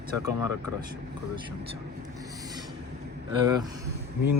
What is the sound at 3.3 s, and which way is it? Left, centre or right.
Speech, centre.